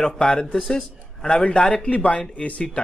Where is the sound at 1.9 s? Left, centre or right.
Left.